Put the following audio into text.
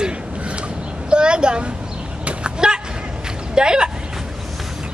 To nedám. Ne, dej.